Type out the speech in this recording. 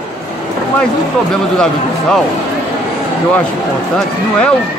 Mas o problema do Lago do Sal, que eu acho importante, não é o